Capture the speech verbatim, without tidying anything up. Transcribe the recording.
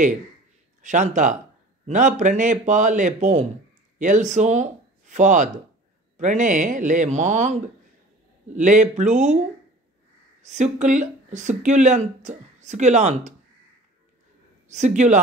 Shanta, ne prenez pas les pommes, elles sont fades. Prenez les mangues les plus succul- succulentes succulentes succulentes.